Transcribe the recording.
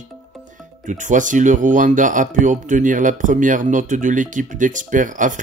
Toutefois, si le Rwanda a pu obtenir la première note de l'équipe d'experts africains,